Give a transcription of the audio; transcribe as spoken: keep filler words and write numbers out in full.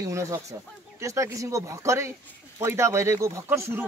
हुनसक्छ। त्यस्ता किसिमको भर्खरै पैदा भइरहेको, भर्खर सुरु।